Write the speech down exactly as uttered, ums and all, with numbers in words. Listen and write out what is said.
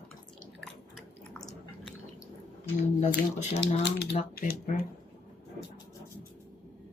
Ayan, lagyan ko siya ng black pepper.